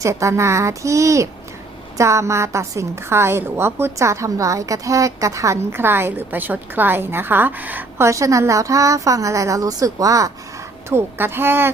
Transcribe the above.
เจตนาที่ จะมาตัดสินใครหรือว่าพูดจาทำร้ายกระแทกกระทันใครหรือประชดใครนะคะ เพราะฉะนั้นแล้วถ้าฟังอะไรแล้วรู้สึกว่า ถูกกระแทก